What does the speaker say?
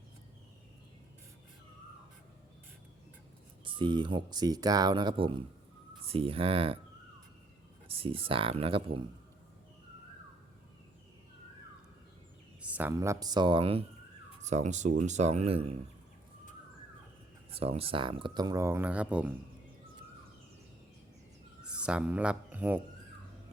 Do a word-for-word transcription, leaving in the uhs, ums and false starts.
สี่หกสี่เก้านะครับผม สี่ห้า สี่สามนะครับผม สำหรับสอง สองศูนย์สองหนึ่ง สองสามก็ต้องลองนะครับผม สำหรับหก